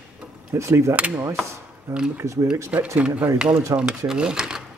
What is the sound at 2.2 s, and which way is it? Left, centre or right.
Speech, right.